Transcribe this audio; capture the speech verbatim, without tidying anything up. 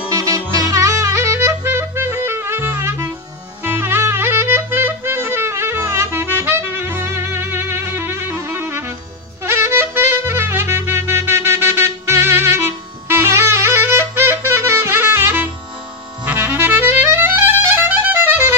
(no speech)